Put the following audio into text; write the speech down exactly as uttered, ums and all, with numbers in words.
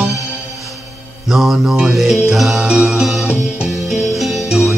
Non ho l'età. Non